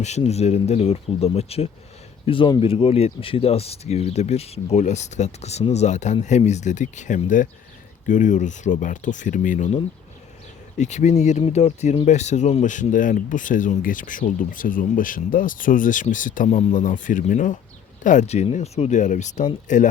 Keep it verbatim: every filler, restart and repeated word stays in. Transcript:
Altmışın üzerinde Liverpool'da maçı. yüz on bir gol, yetmiş yedi asist gibi bir de bir gol asist katkısını zaten hem izledik hem de görüyoruz Roberto Firmino'nun. iki bin yirmi dört yirmi beş sezon başında, yani bu sezon geçmiş olduğum sezon başında sözleşmesi tamamlanan Firmino tercihini Suudi Arabistan El